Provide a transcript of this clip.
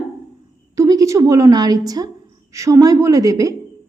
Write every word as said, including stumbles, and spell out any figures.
তুমি কিছু বলো না আর ইচ্ছা, সময় বলে দেবে।